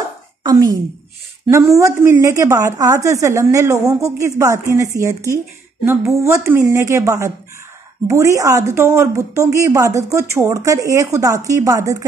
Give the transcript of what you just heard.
अमीन। नबूवत मिलने के बाद आप वसल्लम ने लोगों को किस बात की नसीहत की? नबूवत मिलने के बाद बुरी आदतों और बुतों की इबादत को छोड़कर एक खुदा की इबादत।